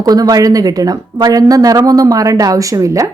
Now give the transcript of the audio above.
നമുക്കൊന്ന് വഴന്ന് കിട്ടണം. വഴന്ന നിറമൊന്നും മാറേണ്ട ആവശ്യമില്ല.